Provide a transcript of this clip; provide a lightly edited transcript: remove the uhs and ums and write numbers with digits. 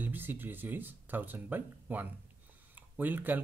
LVCT ratio is 1000 by 1. We will